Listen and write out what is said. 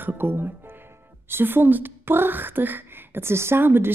Gekomen. Ze vonden het prachtig dat ze samen de